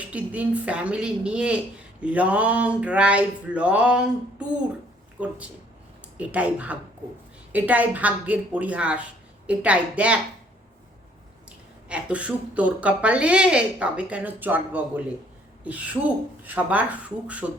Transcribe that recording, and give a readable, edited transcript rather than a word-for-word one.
ষষ্ঠীর দিন ফ্যামিলি নিয়ে long drive, long tour করছে। এটাই ভাগ্য, এটাই ভাগ্যের পরিহাস, এটাই। দেখ, এত সুখ তোর কপালে, তবে কেন চট বগলে। এই সুখ সবার সুখ সহ্য।